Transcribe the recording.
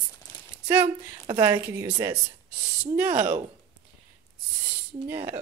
So I thought I could use this. Snow. Snow.